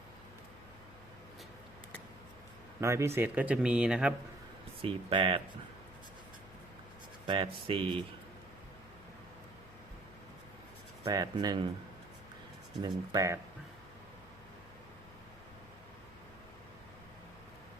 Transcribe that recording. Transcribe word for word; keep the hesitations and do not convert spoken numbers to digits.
น้อยพิเศษก็จะมีนะครับ สี่แปด แปดสี่ แปดหนึ่ง หนึ่งแปด